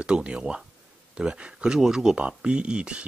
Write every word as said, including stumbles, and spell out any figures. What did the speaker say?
斗牛啊，对不对？可是我如果把 B 议题。